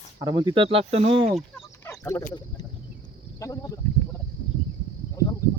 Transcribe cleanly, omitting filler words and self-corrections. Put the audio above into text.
अरे मग तिथंच लागतं ना.